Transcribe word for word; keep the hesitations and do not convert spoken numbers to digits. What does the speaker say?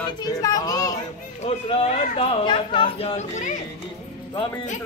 चीज लाओगी? ओ श्रद्धा स्वामी।